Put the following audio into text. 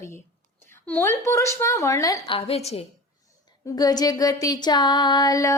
મૂળ પુરુષમાં વર્ણન આવે છે. ગજગતિ ચાલ.